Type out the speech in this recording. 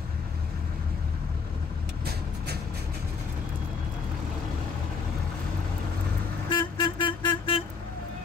(no speech)